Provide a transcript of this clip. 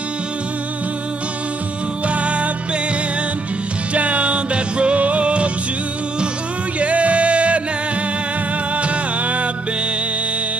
I've been down that road too. Yeah, now I've been.